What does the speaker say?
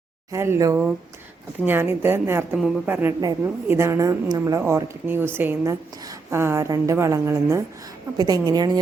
Hello, അപ്പം ഞാനിത് നേരത്തെ മുമ്പ് പറഞ്ഞിട്ടുണ്ടായിരുന്നു, ഇതാണ് നമ്മൾ ഓർക്കിഡിന് യൂസ് ചെയ്യുന്ന രണ്ട് വളങ്ങളെന്ന്. അപ്പോൾ ഇതെങ്ങനെയാണ്